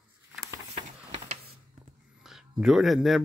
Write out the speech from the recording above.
George had never